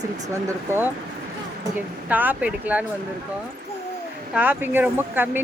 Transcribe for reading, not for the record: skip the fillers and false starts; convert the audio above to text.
Silks வந்திருக்கோம். இங்கே top எடுக்கலான்னு வந்திருக்கோம். டாப் இங்கே ரொம்ப கம்மி.